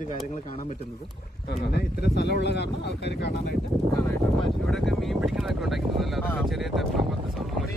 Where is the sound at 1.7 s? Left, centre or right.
Left.